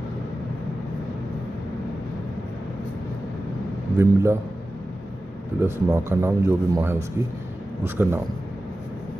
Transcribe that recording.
Vimla plus माँ का नाम, जो भी माँ है उसकी, उसका नाम।